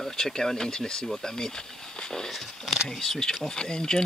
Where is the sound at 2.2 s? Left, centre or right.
Centre.